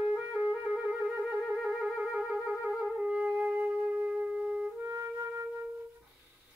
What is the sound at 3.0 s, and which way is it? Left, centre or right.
Music, centre.